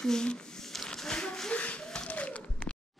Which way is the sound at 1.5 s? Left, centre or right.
Left.